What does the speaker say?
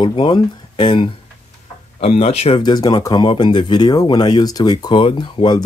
Old one, and I'm not sure if this is gonna come up in the video when I used to record while